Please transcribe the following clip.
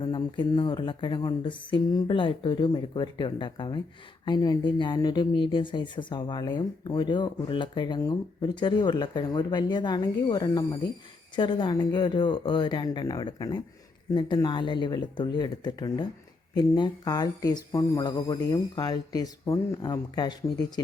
നമുക്കിന്ന് ഉരുളക്കിഴങ്ങ് കൊണ്ട് സിമ്പിളായിട്ടൊരു മെഴുക്ക് പുരട്ടി ഉണ്ടാക്കാമേ. അതിനുവേണ്ടി ഞാനൊരു മീഡിയം സൈസ് സവാളയും ഒരു ഉരുളക്കിഴങ്ങും, ഒരു ചെറിയ ഉരുളക്കിഴങ്ങും, ഒരു വലിയതാണെങ്കിൽ ഒരെണ്ണം മതി, ചെറുതാണെങ്കിൽ ഒരു രണ്ടെണ്ണം എടുക്കണേ. എന്നിട്ട് 4 അല്ലി വെളുത്തുള്ളി എടുത്തിട്ടുണ്ട്. പിന്നെ 1/4 ടീസ്പൂൺ മുളക് പൊടിയും 1/4 ടീസ്പൂൺ കാശ്മീരി.